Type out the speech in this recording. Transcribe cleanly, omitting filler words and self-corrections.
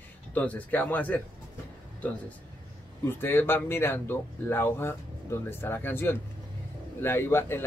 Entonces, ¿qué vamos a hacer? Entonces, ustedes van mirando la hoja donde está la canción. En